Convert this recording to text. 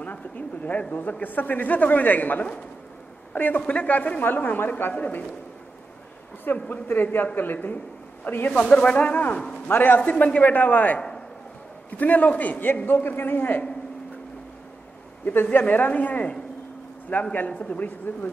मुनाफिकीन तो जो है दोज़ख के सबसे निचले तबके में जाएंगे, मालूम है। अरे ये तो खुले काफिर ही मालूम है, हमारे काफिर है भाई, उससे हम पूरी तरह एहतियात कर लेते हैं। और ये तो अंदर बैठा है ना, हमारे आस्तीन बन के बैठा हुआ है। कितने लोग थे, एक दो करके नहीं है। ये तज्ज़िया मेरा नहीं है, इस्लाम के आलम सबसे बड़ी शख्सियत।